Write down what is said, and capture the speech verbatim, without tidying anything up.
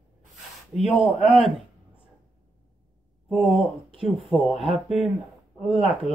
Your earnings for Q four have been lackluster.